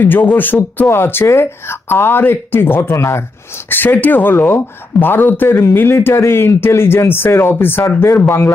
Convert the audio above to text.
যোগসূত্র আছে আর একটি ঘটনার, সেটি হলো ভারতের মিলিটারি ইন্টেলিজেন্সের অফিসারদের বাংলা।